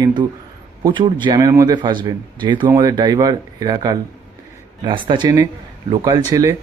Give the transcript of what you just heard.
কিন্তু প্রচুর জ্যামের মধ্যে ফাঁসবেন। যেহেতু আমাদের ড্রাইভার এলাকার রাস্তা চেনে, লোকাল ছেলে।